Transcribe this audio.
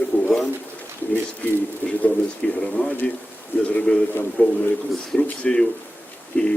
Вам, міській Житомирській громаді, ми зробили там повну реконструкцію. І